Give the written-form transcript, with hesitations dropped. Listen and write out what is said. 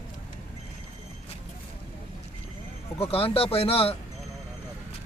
ఒక కాంటా పైన.